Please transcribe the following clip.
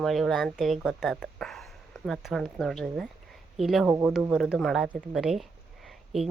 ಮಳಿ ಹುಳ ಅಂತೇಳಿ ಗೊತ್ತಾತು. ಮತ್ತು ಹೊಂಟು ನೋಡ್ರಿ ಇದು. ಇಲ್ಲೇ ಹೋಗೋದು ಬರೋದು ಮಾಡಾತೈತಿ ಬರೀ. ಈಗ.